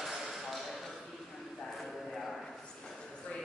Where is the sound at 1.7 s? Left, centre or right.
Centre.